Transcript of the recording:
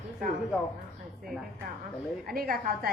ซื้อคือเก่า เนาะ ซื้อคือเก่า ก็เลย อันนี้ก็เข้าใจ